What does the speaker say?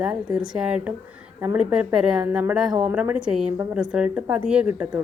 തീർച്ചയായിട്ടും നമ്മളിപ്പോൾ നമ്മുടെ ഹോം റെമഡി ചെയ്യുമ്പം റിസൾട്ട് പതിയെ കിട്ടത്തുള്ളൂ.